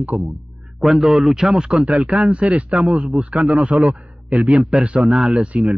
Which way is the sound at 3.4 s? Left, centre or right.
Centre.